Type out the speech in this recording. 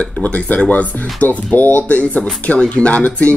what they said it was. Those ball things that was killing humanity.